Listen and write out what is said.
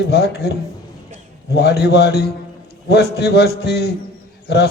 भाकरी, वाडी वाडी, वस्ती वस्ती.